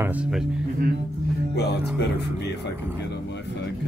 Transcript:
Well, it's better for me if I can get on Wi-Fi.